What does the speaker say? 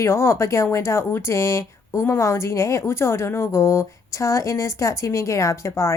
ပြီးတော့ပုဂံဝင်တောင်ဦးတင်ဦးမမောင်ကြီးနဲ့ဦးကျော်ထွန်းတို့ကိုချားအင်နစ်ကချီးမြှင့်ခဲ့တာဖြစ်ပါ။